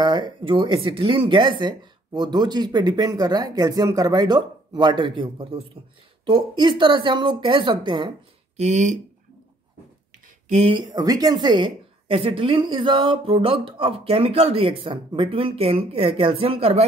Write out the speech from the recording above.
जो acetylene gas है वो दो चीज पे डिपेंड कर रहा है, कैल्शियम कार्बाइड और वाटर के ऊपर दोस्तों। तो इस तरह से हम लोग कह सकते हैं कि we can say acetylene is a product of chemical reaction between calcium carbide।